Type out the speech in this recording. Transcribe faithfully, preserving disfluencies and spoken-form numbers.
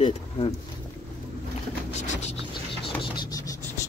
ها.